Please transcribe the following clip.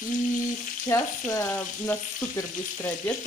И сейчас у нас супер быстрый обед.